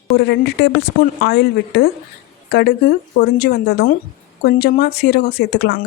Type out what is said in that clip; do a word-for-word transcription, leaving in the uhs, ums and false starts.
ஒரு ரெண்டு table spoon oil விட்டு கடுகு பொரிஞ்சு வந்ததும் கொஞ்சமாக சீரகம் சேர்த்துக்கலாங்க.